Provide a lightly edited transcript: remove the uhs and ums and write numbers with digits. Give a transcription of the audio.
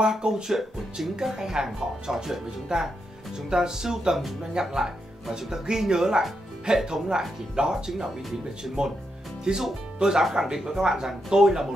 Qua câu chuyện của chính các khách hàng họ trò chuyện với chúng ta, chúng ta sưu tầm, chúng ta nhặt lại và chúng ta ghi nhớ lại, hệ thống lại thì đó chính là uy tín về chuyên môn. Thí dụ tôi dám khẳng định với các bạn rằng tôi là một